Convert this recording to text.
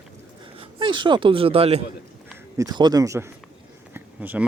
А і що тут вже далі? Відходимо вже. Вже.